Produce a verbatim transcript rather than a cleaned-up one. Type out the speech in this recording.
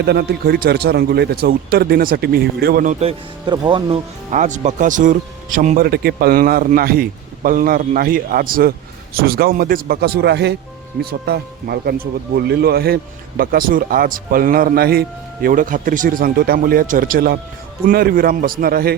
मैदानातील खरी चर्चा रंगवली आहे, त्याचं उत्तर देण्यासाठी मी ही व्हिडिओ बनवतोय. तर भावांनो, आज बकासूर शंभर टक्के पळणार नाही, पळणार नाही. आज सुसगावमध्येच बकासूर आहे. मी स्वतः मालकांसोबत बोललेलो आहे. बकासूर आज पळणार नाही एवढं खात्रीशीर सांगतो. त्यामुळे या चर्चेला पुनर्विराम बसणार आहे.